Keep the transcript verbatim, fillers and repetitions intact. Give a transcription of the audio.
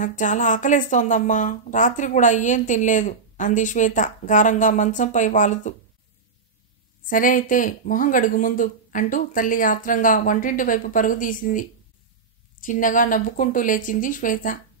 నాకు చాలా ఆకలేస్తోందమ్మా, రాత్రి కూడా ఏం తినలేదు అంది శ్వేత గారంగా మంచంపై వాలుతూ. సరే అయితే మొహం గడుగు ముందు అంటూ తల్లి ఆత్రంగా వంటింటి వైపు పరుగు తీసింది. చిన్నగా నవ్వుకుంటూ లేచింది శ్వేత.